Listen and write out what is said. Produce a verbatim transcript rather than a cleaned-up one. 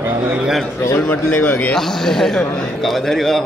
මම නිකන් roll model එක වගේ. කවදා හරි ඔයා.